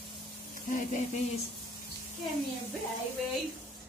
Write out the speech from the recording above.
Hi, babies. Come here, baby.